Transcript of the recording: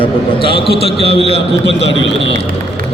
കാക്കുത്തക്കാവിലെ അപ്പൂപ്പൻ താടികൾ.